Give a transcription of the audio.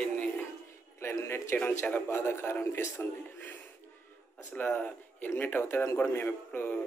ఇట్లా ఎలిమినేట్ చేయడం చాలా బాధాకరం అనిపిస్తుంది. అసలు ఎలిమినేట్ అవుతాడని కూడా మేము ఎప్పుడు.